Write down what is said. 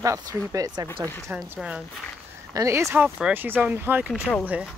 About 3 bits every time she turns around. And it is hard for her, she's on high control here.